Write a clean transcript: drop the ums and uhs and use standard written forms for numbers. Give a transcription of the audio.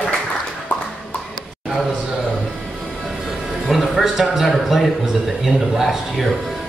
I was one of the first times I ever played it was at the end of last year.